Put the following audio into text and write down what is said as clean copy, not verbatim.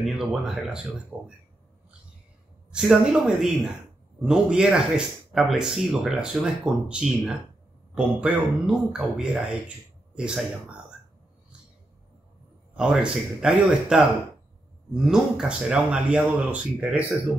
Teniendo buenas relaciones con él. Si Danilo Medina no hubiera restablecido relaciones con China, Pompeo nunca hubiera hecho esa llamada. Ahora, el secretario de Estado nunca será un aliado de los intereses.